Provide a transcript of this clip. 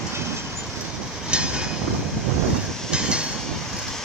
(no speech)